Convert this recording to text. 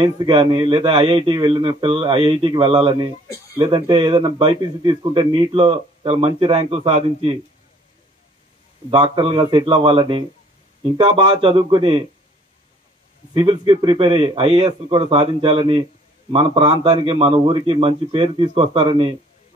Science కానీ లేదా IIT వెళ్ళిన పిల్లలు ఐఐటికి వెళ్ళాలని, లేదంటే ఏదైనా బైపీసీ తీసుకుంటే నీట్లో చాలా మంచి ర్యాంకులు సాధించి డాక్టర్లుగా సెటిల్ అవ్వాలని, ఇంకా బాగా చదువుకుని సివిల్స్కి ప్రిపేర్ అయ్యి ఐఏఎస్ కూడా సాధించాలని, మన ప్రాంతానికి మన ఊరికి మంచి పేరు తీసుకొస్తారని.